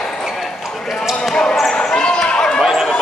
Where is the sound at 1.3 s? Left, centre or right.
Centre.